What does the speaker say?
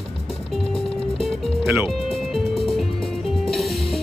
Hello.